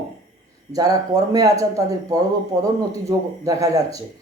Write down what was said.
যারা কর্মে আছেন তাদের পদোন্নতি যোগ দেখা যাচ্ছে।